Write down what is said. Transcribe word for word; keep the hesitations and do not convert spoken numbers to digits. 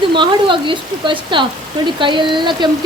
ಇದು ಮಾಡುವಾಗ ಎಷ್ಟು ಕಷ್ಟ ನೋಡಿ, ಕೈಯೆಲ್ಲ ಕೆಂಪು.